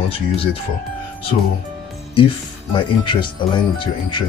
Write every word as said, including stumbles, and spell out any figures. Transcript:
Want to use it for. So if my interest align with your interest.